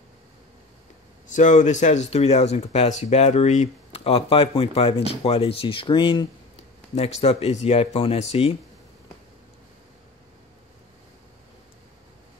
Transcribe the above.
So this has a 3000 capacity battery, a 5.5 inch Quad HD screen. Next up is the iPhone SE.